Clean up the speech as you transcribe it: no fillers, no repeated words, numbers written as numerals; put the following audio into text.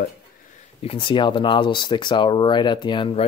You can see how the nozzle sticks out right at the end, right